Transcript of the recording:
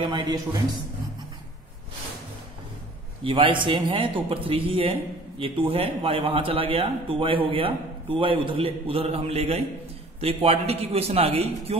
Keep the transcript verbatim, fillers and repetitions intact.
My dear students. ये y same है तो ऊपर थ्री ही है, ये टू है, y वहां चला गया, टू वाई हो गया, टू वाई उधर ले उधर हम ले गए, तो ये क्वाड्रेटिक इक्वेशन आ गई। क्यों?